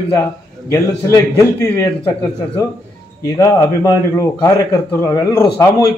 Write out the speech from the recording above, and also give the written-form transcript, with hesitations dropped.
ಗೆಲ್ಲಿಸಲೇ ಗೆಲ್ತೀವಿ ಅಂತಕ್ಕಂಥದ್ದು. ಈಗ ಅಭಿಮಾನಿಗಳು, ಕಾರ್ಯಕರ್ತರು ಅವೆಲ್ಲರೂ ಸಾಮೂಹಿಕ.